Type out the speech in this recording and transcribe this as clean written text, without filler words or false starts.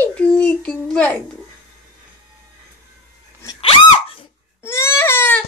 Baby.